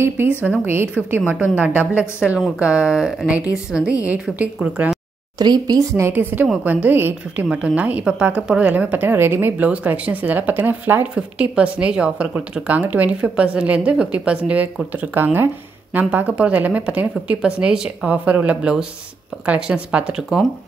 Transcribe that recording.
3 piece வந்து உங்களுக்கு 850 மட்டும்தான். டபுள் XL உங்களுக்கு நைட்டிஸ் வந்து 850 கொடுக்குறாங்க. 3 piece nightie set உங்களுக்கு வந்து 850 மட்டும்தான். இப்போ பார்க்க போகிறது எல்லாமே பார்த்தீங்கன்னா readymade blouse collections. இதெல்லாம் பார்த்தீங்கன்னா ஃப்ளாட் 50% ஆஃபர் கொடுத்துருக்காங்க. 25%லேருந்து 50% கொடுத்துருக்காங்க. நம்ம பார்க்க போகிறது எல்லாமே பார்த்தீங்கன்னா 50% ஆஃபர் உள்ள ப்ளவுஸ் கலெக்ஷன்ஸ் பார்த்துட்ருக்கோம்.